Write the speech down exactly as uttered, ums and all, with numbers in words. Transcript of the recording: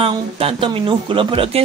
Un tanto minúsculo, pero que